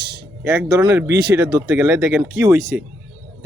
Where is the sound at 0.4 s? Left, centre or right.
Centre.